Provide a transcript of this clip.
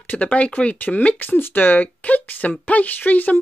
To the bakery to mix and stir cakes and pastries and